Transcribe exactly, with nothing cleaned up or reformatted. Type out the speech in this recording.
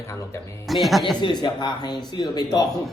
ทางลงจากแม่ แม่ก็จะซื้อเสื้อผ้าให้ซื้อไปต้อง